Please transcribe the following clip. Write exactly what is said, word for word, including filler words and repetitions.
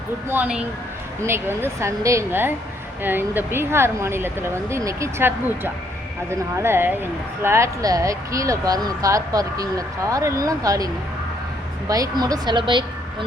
Good morning. இன்றைக்கி வந்து சண்டேங்க. இந்த பீகார் மாநிலத்தில் வந்து இன்றைக்கி சத் பூஜா. அதனால எங்கள் ஃப்ளாட்டில் கீழே பாருங்கள், கார் பார்க்கிங்கில் காரெல்லாம் காலிங்க. பைக் மட்டும் சில பைக்.